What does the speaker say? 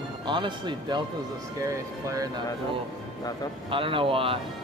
Honestly, Delta's the scariest player in that pool. I don't know why.